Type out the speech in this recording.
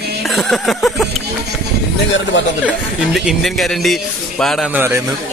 Indian കരണ്ടി പാടാന്ന് പറയുന്നു.